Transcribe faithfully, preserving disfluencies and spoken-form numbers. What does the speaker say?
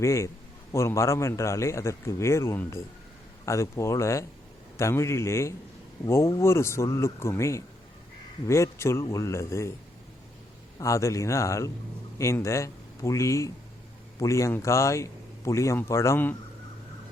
வேர், ஒரு மரம் என்றாலே அதற்கு வேர் உண்டு. அதுபோல தமிழிலே ஒவ்வொரு சொல்லுக்குமே வேர்ச்சொல் உள்ளது. ஆதலினால் இந்த புளி, புளியங்காய், புளியம்பழம்.